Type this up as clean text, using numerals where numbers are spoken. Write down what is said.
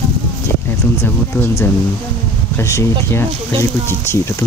Ces Tub Ntxawg kuj tuaj ntxeev Paj Zeb thiab, Paj Zeb kuj chim chim rau Tub.